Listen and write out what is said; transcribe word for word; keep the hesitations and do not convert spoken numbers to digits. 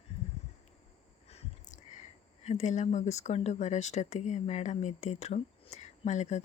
ಅದೆಲ್ಲ ಮುಗಿಸ್ಕೊಂಡು ಬರೋಷ್ಟೊತ್ತಿಗೆ ಮೇಡಮ್ ಎದ್ದಿದ್ರು, ಮಲಗೋದು.